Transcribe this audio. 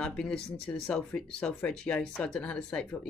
I've been listening to the solfeggio, so I don't know how to say it properly.